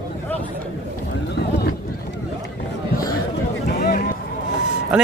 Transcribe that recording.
Ана.